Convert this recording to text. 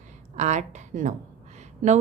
8, 9. 9.